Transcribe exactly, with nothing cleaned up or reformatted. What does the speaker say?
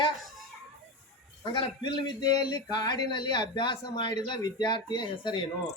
ಹಂಗಾರೆ ಬಿಲ್ ವಿದ್ಯೆಯಲ್ಲಿ ಕಾಡಿನಲ್ಲಿ ಅಭ್ಯಾಸ ಮಾಡಿದ ವಿದ್ಯಾರ್ಥಿಯ ಹೆಸರೇನು?